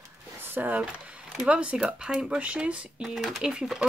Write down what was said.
So you've obviously got paintbrushes. If you've